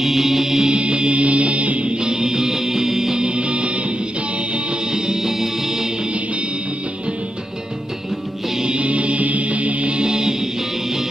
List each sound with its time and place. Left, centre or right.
0.0 s music: centre
0.7 s music: right
1.1 s music: right
2.0 s music: centre
3.3 s music: right
4.9 s music: centre
8.6 s music: right
9.9 s music: centre